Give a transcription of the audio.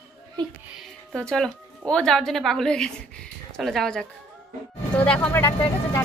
তো চলো, ও যাওয়ার জন্য পাগল হয়ে গেছে, চলো যাওয়া যাক। তো দেখো আমরা ডাক্তারের কাছে।